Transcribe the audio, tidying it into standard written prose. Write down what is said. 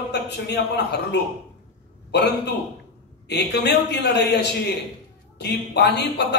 क्षणी आपण हरलो, परंतु एकमेव ती लढाई अशी आहे की पानिपता.